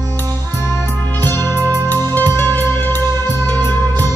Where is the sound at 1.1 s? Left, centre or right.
Left.